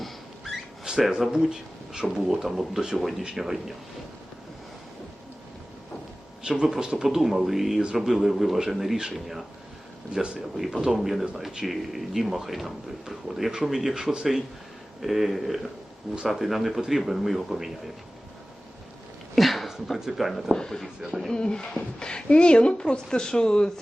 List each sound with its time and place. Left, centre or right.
0.9 s a sound: centre
1.3 s speech: centre
6.4 s speech: centre
10.1 s speech: centre
10.6 s speech: centre
15.0 s speech: centre
19.4 s a sound: centre
19.9 s speech: centre
20.5 s speech: centre
20.8 s speech: centre
21.2 s speech: centre